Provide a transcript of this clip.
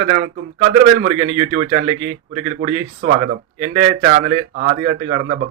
ജനങ്ങൾക്കും കതിർവേൽ മുരുകൻ യൂട്യൂബ് ചാനലിലേക്ക് ഒരിക്കൽ കൂടി സ്വാഗതം. എന്റെ ചാനൽ ആദ്യമായിട്ട് കാണുന്ന